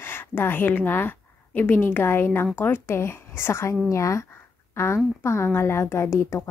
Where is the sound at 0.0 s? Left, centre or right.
Left.